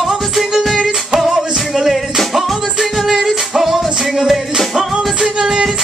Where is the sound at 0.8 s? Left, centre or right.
Centre.